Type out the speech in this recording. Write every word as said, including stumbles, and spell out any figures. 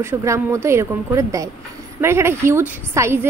গ্রাম মতো এরকম করে দেয়, মানে সেটা হিউজ সাইজের।